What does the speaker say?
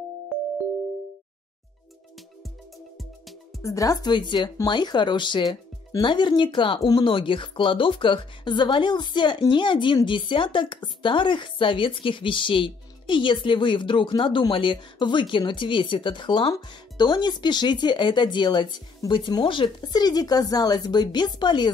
Здравствуйте, мои хорошие! Наверняка у многих в кладовках завалился не один десяток старых советских вещей. И если вы вдруг надумали выкинуть весь этот хлам, то не спешите это делать. Быть может, среди, казалось бы, бесполезных